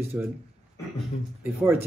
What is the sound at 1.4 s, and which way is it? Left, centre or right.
Speech, centre.